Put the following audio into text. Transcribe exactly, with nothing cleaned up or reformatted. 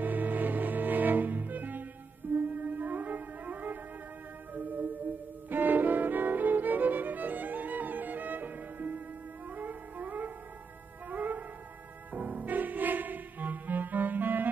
(no speech)